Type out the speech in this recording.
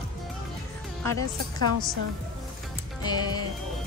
Olha essa calça. É.